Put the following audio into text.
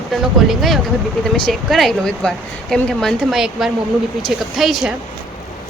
ડૉક્ટરનો calling આવ્યો કે ભાઈ, બીપી તમે ચેક કરાવી લો એકવાર, કેમ કે મંથમાં એકવાર મોમનું બીપી ચેકઅપ થાય છે.